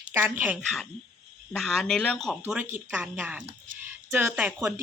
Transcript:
การแข่งขัน นะคะ ในเรื่องของธุรกิจการงาน เจอแต่คน